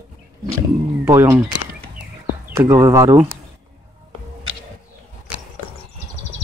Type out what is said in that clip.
Boją tego wywaru.